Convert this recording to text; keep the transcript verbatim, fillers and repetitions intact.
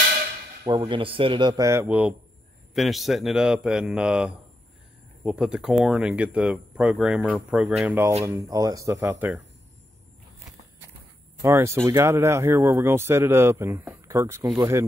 where we're gonna set it up at. We'll finish setting it up, and uh, we'll put the corn and get the programmer programmed all and all that stuff out there. All right, so we got it out here where we're gonna set it up, and Kirk's gonna go ahead and